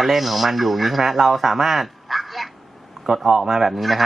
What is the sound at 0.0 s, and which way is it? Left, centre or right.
A man's voice, centre.